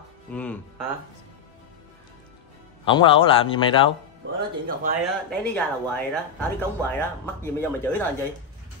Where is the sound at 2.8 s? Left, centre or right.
Centre.